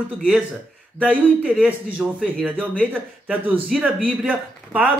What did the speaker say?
Portuguesa. Daí o interesse de João Ferreira de Almeida traduzir a Bíblia para